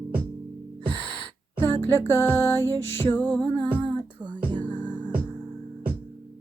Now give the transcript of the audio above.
Так лякає, що вона твоя.